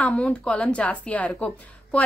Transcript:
Amount காலம் ஜாஸ்தியா இருக்கும். ஃபார்